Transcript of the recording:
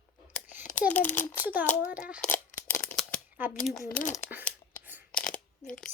제발 뮤츠 나와라. 아, 뮤구나. 뮤츠.